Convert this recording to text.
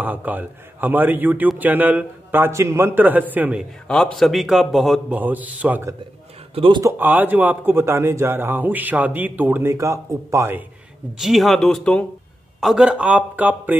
महाकाल। हमारे YouTube channel प्राचीन मंत्र रहस्य में आप सभी का बहुत बहुत स्वागत है। तो दोस्तों, आज मैं आपको बताने जा रहा हूं शादी तोड़ने का उपाय। जी हां दोस्तों, अगर आपका